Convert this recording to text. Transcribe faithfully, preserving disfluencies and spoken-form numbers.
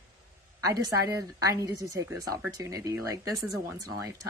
I decided I needed to take this opportunity. Like, this is a once in a lifetime.